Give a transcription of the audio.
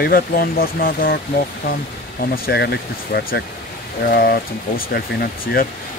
Riverthlon, was wir da gemacht haben, haben wir sich eigentlich das Fahrzeug zum Großteil finanziert.